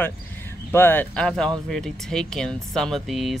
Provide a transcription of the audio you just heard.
But I've already taken some of these.